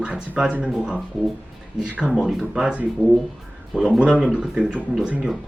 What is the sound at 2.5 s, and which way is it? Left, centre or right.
Speech, centre.